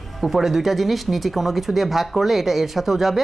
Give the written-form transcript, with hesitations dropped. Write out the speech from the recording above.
উপরে দুইটা জিনিস নিচে কোনো কিছু দিয়ে ভাগ করলে এটা এর সাথেও যাবে।